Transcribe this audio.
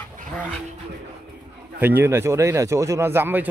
Hình như là chỗ đấy là chỗ chúng nó dẫm với.